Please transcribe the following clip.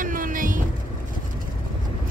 नहीं।